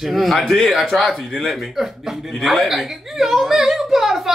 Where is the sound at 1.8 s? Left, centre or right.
Centre.